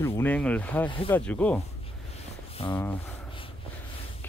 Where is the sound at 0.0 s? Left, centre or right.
Centre.